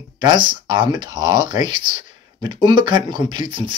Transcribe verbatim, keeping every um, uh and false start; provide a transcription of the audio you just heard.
Dass Ahmed H. rechts mit unbekannten Komplizen.